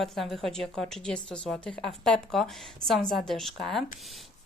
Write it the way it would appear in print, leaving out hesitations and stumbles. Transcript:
To tam wychodzi około 30 zł, a w Pepco są za dyszkę.